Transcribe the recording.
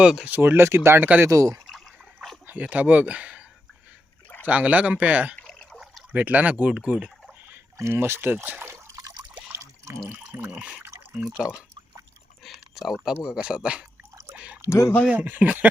बघ, सोडलंस की दांडका देतो. येथा बघ, चांगला कंप्या भेटला ना. गुड गुड, मस्तच. चावता बघा कसा आता. धर भाव्या.